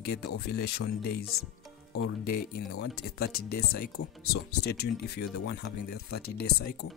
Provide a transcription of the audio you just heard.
Get the ovulation days or day in the what, a 30-day cycle. So stay tuned if you're the one having the 30-day cycle.